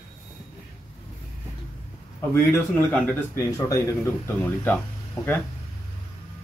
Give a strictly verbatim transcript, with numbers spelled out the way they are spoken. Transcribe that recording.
ആ വീഡിയോസ് നിങ്ങൾ കണ്ടിട്ട് സ്ക്രീൻഷോട്ട് അതിന്റെ കൊണ്ട് വിട്ടു കേട്ടോ. ഓക്കെ.